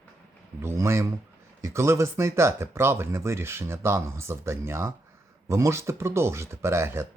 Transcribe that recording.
Думаємо. І коли ви знайдете правильне вирішення даного завдання, ви можете продовжити перегляд.